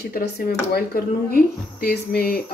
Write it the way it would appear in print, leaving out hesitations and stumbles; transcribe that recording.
अच्छी तरह से मैं बॉईल कर लूँगी। तेज़ में।